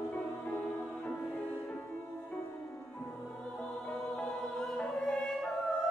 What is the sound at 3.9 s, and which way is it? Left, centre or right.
Music, centre.